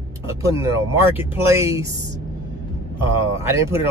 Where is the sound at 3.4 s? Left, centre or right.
Centre.